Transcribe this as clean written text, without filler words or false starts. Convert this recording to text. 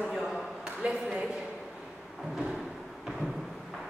On your left leg.